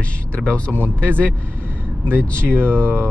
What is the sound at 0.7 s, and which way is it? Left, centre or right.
Speech, right.